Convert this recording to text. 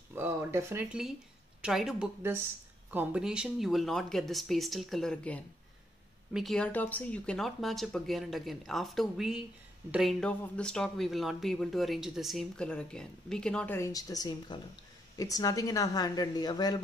Definitely try to book this combination. You will not get this pastel color again. మీకు ear tops you cannot match up again and again. After we drained off of the stock, we will not be able to arrange the same color again. We cannot arrange the same color. It's nothing in our hand అండి. Available.